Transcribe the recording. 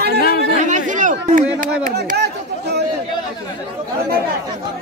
নামাইছিল।